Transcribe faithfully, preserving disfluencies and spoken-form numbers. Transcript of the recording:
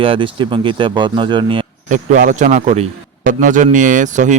দৃষ্টিভঙ্গিতে বদনজর নিয়ে একটু আলোচনা করি। বদনজর নিয়ে সহি।